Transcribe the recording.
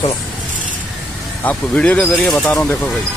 चलो आपको वीडियो के जरिए बता रहा हूँ। देखो भाई।